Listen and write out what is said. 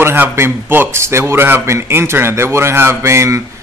Wouldn't have been books. There wouldn't have been internet. There wouldn't have been